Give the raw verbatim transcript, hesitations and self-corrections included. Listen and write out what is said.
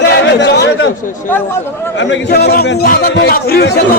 আমরা কিছু বলবেন?